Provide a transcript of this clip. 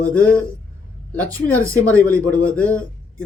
லட்சுமி நரசிம்மரை வழிபடுவது.